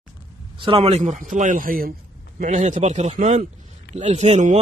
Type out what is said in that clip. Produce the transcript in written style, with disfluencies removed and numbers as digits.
السلام عليكم ورحمة الله، يلا حيهم. معنا هنا تبارك الرحمن 2001.